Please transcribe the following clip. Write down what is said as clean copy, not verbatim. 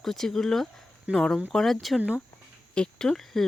কুচিগুলো নরম করার জন্য একটু।